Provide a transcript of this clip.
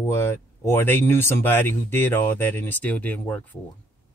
What? Or they knew somebody who did all that and it still didn't work for them.